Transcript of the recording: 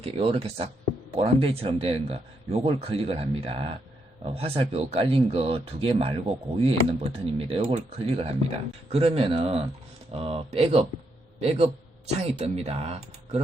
요렇게 싹 꼬랑대기처럼 되는 거, 요걸 클릭을 합니다. 화살표 깔린 거 두 개 말고 그 위에 있는 버튼입니다. 요걸 클릭을 합니다. 그러면은 백업 창이 뜹니다.